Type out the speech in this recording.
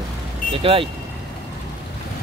JK ভাই।